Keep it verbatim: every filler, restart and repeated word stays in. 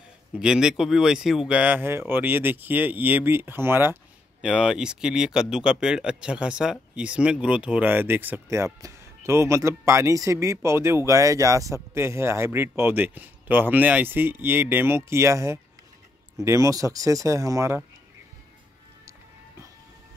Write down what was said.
गेंदे को भी वैसे ही उगाया है। और ये देखिए, ये भी हमारा इसके लिए कद्दू का पेड़ अच्छा खासा इसमें ग्रोथ हो रहा है, देख सकते हैं आप। तो मतलब पानी से भी पौधे उगाए जा सकते हैं, हाइब्रिड पौधे। तो हमने ऐसी ये डेमो किया है, डेमो सक्सेस है हमारा।